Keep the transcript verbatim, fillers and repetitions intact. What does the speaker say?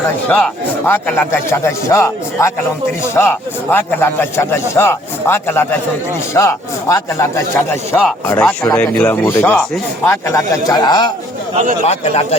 আঠাশশো আকাল আঠাশ সাতাশশো আকাল উনত্রিশশো আকাল আঠাশ সাতাশশো আকাল আঠাশ উনত্রিশশো আকাল আঠাশ সাতাশশো। আড়াইশো টাকায় নিলাম উঠে গেছে। আকাল আঠাশ আকাল আঠাশ।